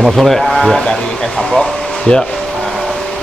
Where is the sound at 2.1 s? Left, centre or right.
Centre.